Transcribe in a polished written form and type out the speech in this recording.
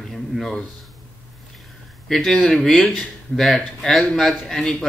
Knows. It is revealed that as much any